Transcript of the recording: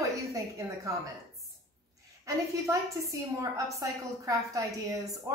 What you think in the comments. And if you'd like to see more upcycled craft ideas or